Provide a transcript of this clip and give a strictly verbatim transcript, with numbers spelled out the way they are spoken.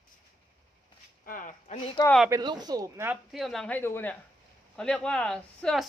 อ่าอันนี้ก็เป็นลูกสูบนะครับที่กำลังให้ดูเนี่ยเขาเรียกว่าเสื้อ